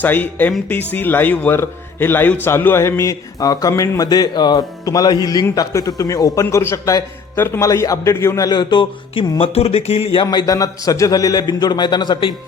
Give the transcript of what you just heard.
Sai MTC लाईव्हवर हे live चालू आहे. मी कमेंटमध्ये तुम्हाला ही लिंक टाकतोय, तर तुम्ही ओपन करू शकताय. तर तुम्हाला ही अपडेट घेऊन आलो होतो की मथुर देखील या मैदानात सज्ज झालेल्या आहे बिनजोड मैदानासाठी.